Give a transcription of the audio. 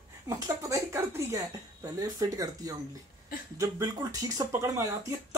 मतलब पता ही करती क्या है, पहले फिट करती है उंगली, जब बिल्कुल ठीक से पकड़ में आ जाती है।